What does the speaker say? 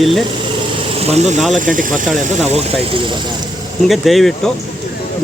ಇಲ್ಲಿ ಬಂದು 4 ಗಂಟೆಗೆ ಬರ್ತಾಳೆ ಅಂತ ನಾವು ಹೋಗ್ತಾ ಇದ್ದೀವಿ ಇವಾಗ. ನಮಗೆ ದಯವಿಟ್ಟು.